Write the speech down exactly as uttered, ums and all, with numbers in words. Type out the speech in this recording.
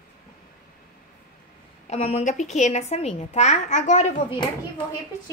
É uma manga pequena essa minha, tá? Agora, eu vou vir aqui e vou repetir.